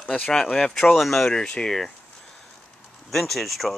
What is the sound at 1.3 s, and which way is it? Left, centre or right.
Speech, centre.